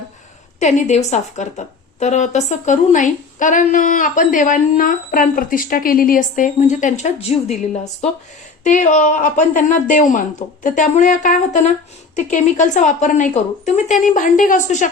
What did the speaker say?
त्यांनी देव साफ करतात. तर तसं करू नाही, कारण आपण देवांना प्राणप्रतिष्ठा केलेली असते, म्हणजे त्यांच्यात जीव दिलेला असतो, ते आपण त्यांना देव मानतो. तर त्यामुळे काय होतं ना, ते केमिकलचा वापर नाही करू. तुम्ही त्यांनी भांडे घासू शकता.